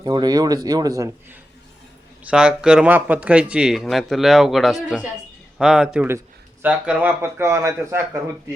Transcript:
एवढे एवढेच एवढे झाले. साखर मापात खायची, नाही तर लय अवघड असतं. हा, तेवढेच. साखर मापात खावा, नाही तर साखर होती.